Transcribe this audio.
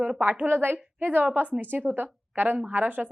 पाठवलं जाईल हे जवळपास निश्चित होतं, कारण महाराष्ट्र.